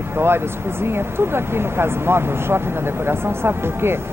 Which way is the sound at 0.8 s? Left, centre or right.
Right.